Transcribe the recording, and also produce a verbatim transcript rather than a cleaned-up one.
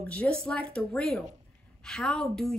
Just like the real, how do